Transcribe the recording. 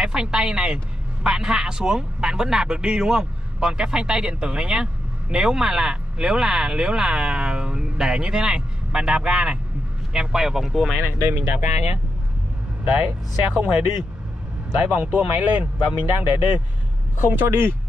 Cái phanh tay này bạn hạ xuống bạn vẫn đạp được đi đúng không? Còn cái phanh tay điện tử này nhá, nếu là để như thế này, bạn đạp ga này, em quay vào vòng tua máy này, đây mình đạp ga nhé. Đấy, xe không hề đi. Đấy, vòng tua máy lên và mình đang để D, không cho đi.